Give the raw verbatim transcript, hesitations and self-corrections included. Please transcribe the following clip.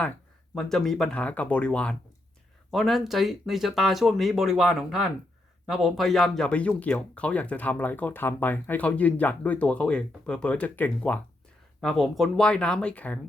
มันจะมีปัญหากับบริวาร เพราะนั้นใจในชะตาช่วงนี้บริวารของท่านนะผมพยายามอย่าไปยุ่งเกี่ยว เขาอยากจะทำอะไรก็ทำไป ให้เขายืนหยัดด้วยตัวเขาเองเผลอๆจะเก่งกว่า นะผมคนว่ายน้ำไม่แข็ง